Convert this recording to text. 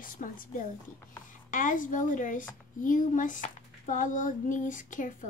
Responsibility. As voters, you must follow news carefully.